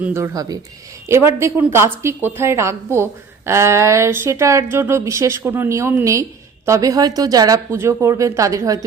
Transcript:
সুন্দর হবে। এবার দেখুন গাছটি কোথায় রাখবো সেটার জন্য বিশেষ কোনো নিয়ম নেই, তবে হয়তো যারা পুজো করবেন তাদের হয়তো।